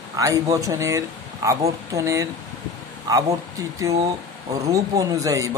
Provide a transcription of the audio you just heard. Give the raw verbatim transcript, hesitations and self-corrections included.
I বচনের আবর্তনের আবর্তিত রূপ অনুযায়ী।